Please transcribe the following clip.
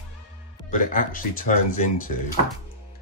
But it actually turns into